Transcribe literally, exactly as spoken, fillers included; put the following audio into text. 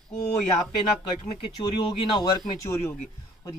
को यहाँ पे ना कट में के चोरी होगी ना वर्क में चोरी होगी। और।